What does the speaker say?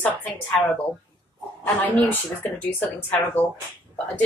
Something terrible. And I knew she was going to do something terrible, but I didn't.